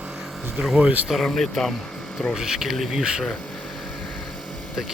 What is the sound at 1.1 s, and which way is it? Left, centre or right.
Speech, centre.